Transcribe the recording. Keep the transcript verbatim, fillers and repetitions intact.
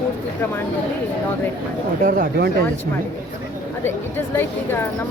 ಪೂರ್ತಿ ಪ್ರಮಾಣದಲ್ಲಿ ಇನಾಗ್ರೇಟ್ ಮಾಡಿದ್ದೀವಿ. What are the advantages? Launch ಮಾಡಿದ್ದೀವಿ. ಅದೇ, it is like ಈಗ ನಮ್ಮ.